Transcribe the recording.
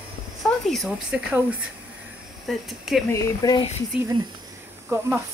It's all these obstacles that get me out of breath. He's even got my